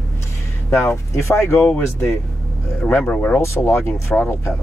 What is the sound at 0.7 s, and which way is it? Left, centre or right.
Speech, left.